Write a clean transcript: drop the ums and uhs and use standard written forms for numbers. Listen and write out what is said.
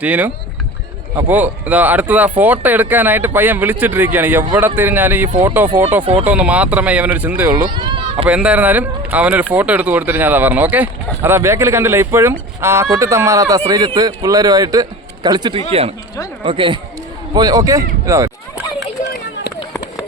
ടീനു. അപ്പോൾ ഇതാ അടുത്തതാ ഫോട്ടോ എടുക്കാനായിട്ട് പയ്യൻ വിളിച്ചിട്ടിരിക്കുകയാണ്. എവിടെ തിരിഞ്ഞാലും ഈ photo photo photo എന്ന് മാത്രമേ അവനൊരു ചിന്തയുള്ളൂ. അപ്പോൾ എന്തായിരുന്നാലും അവനൊരു ഫോട്ടോ എടുത്ത് കൊടുത്തിട്ട് ഞാൻ അതാ പറഞ്ഞു. ഓക്കെ, അതാ ബാക്കിൽ കണ്ടില്ല, ഇപ്പോഴും ആ കൊട്ടിത്തമ്മാറാത്ത ശ്രീജിത്ത് പിള്ളേരുമായിട്ട് കളിച്ചിട്ടിരിക്കുകയാണ്. ഓക്കെ, അപ്പോൾ ഓക്കെ ഇതാ.